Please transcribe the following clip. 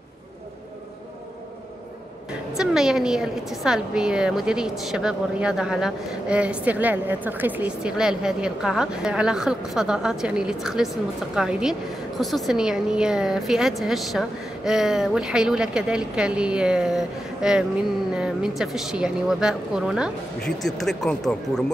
تم يعني الاتصال بمديرية الشباب والرياضة على استغلال ترخيص لاستغلال هذه القاعة، على خلق فضاءات يعني لتخليص المتقاعدين، خصوصا يعني فئات هشة والحيلولة كذلك من تفشي يعني وباء كورونا. J'étais très content pour.